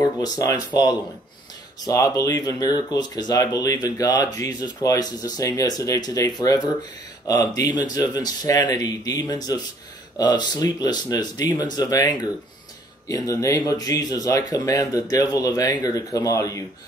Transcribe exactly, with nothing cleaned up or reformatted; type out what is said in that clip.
With signs following. So I believe in miracles because I believe in God. Jesus Christ is the same yesterday, today, forever. Uh, demons of insanity, demons of uh, sleeplessness, demons of anger. In the name of Jesus, I command the devil of anger to come out of you.